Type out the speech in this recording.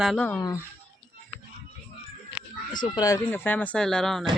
சூப்பராக இருக்குது. இங்கே ஃபேமஸாக எல்லோரும்.